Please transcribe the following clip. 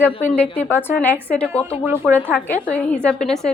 হিজাব পিন দেখতেই পাচ্ছেন এক সেটে কতগুলো করে থাকে। তো এই হিজাব পিনের সেট।